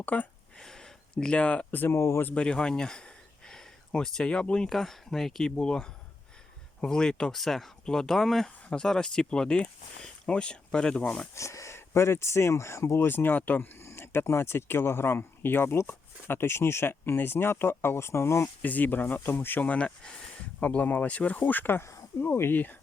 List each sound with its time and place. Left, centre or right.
0.0 s speech: centre
0.6 s speech: centre; by 2.2 s left
2.2 s speech: centre
11.3 s speech: left
18.6 s speech: left